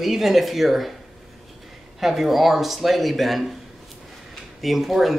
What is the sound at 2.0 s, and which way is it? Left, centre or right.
Speech, centre.